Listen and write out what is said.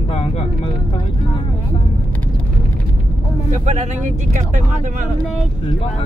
ដងក៏មើលទៅ ក៏ប៉ុន្តែហ្នឹងយើងជីកាត់ទៅមកទៅមក។ បង។